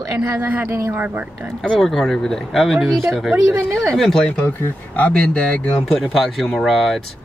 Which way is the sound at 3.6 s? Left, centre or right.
Right.